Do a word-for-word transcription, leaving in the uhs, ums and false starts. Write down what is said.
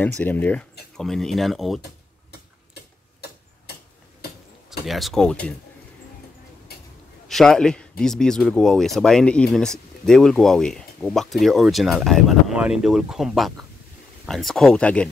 See them there, coming in and out. So they are scouting. Shortly, these bees will go away. So by in the evening, they will go away, go back to their original hive, and in the morning they will come back and scout again.